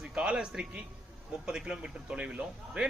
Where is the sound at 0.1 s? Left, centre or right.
Centre.